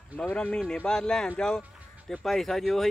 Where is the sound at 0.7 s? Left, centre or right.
Centre.